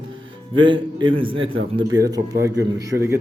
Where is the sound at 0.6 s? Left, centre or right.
Right.